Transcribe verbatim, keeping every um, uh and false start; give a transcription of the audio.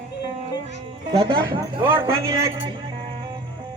દાદા. દોર ભાંગી નાખ.